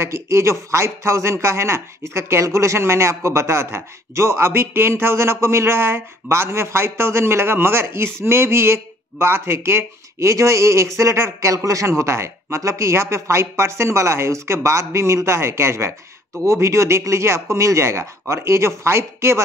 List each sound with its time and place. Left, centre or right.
0.0 s speech: right
11.5 s speech: right